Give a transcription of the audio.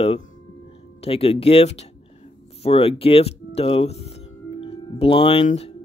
Take a gift for a gift doth blind.